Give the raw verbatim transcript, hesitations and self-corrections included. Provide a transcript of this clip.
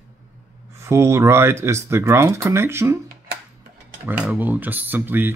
Full right is the ground connection, where I will just simply